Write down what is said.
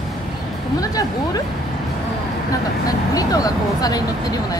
友達はボール、なんかブリトーがこうお皿に乗ってるような。